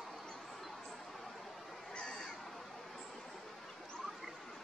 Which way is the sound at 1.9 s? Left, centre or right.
Left.